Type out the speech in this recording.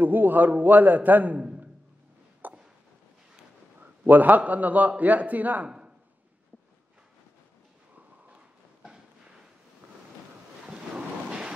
هرولة. والحق أن الله يأتي، نعم.